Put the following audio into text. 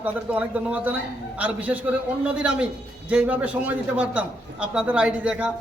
আপনাদেরকে অনেক ধন্যবাদ জানাই। আর বিশেষ করে অন্যদিন আমি যেইভাবে সময় দিতে পারতাম আপনাদের আইডি দেখা।